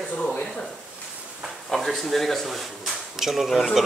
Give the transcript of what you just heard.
शुरू हो गई ना सर? ऑब्जेक्शन देने का समय शुरू हो। चलो रोल करो।